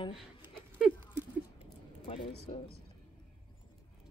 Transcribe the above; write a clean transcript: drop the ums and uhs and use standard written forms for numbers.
What is this?